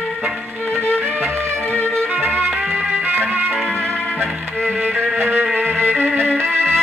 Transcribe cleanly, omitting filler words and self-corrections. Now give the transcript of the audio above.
(no speech)